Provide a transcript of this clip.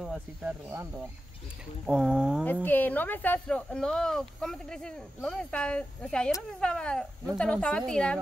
Así está rodando. Oh. Es que no me estás, no, ¿cómo te crees? No me estás, o sea, yo no te lo estaba tirando.